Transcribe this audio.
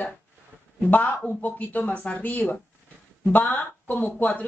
Va un poquito más arriba, va como 4.